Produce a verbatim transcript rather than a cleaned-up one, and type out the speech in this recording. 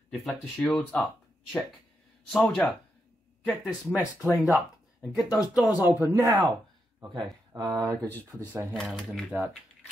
Deflector shields up. Check. Soldier, get this mess cleaned up and get those doors open now! Okay, uh, I could just put this down here. We don't need that.